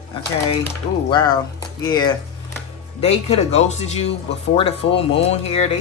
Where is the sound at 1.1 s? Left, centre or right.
Centre.